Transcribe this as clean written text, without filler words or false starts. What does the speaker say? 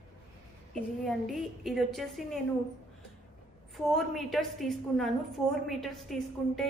ఇది అండి. ఇది వచ్చేసి నేను 4 మీటర్స్ తీసుకున్నాను. 4 మీటర్స్ తీసుకుంటే